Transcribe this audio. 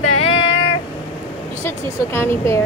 Fair. You said Cecil County Fair.